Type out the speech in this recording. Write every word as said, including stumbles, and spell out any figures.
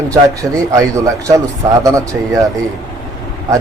పంచాక్షరి ఐదు లక్షలు సాధన చేయాలి.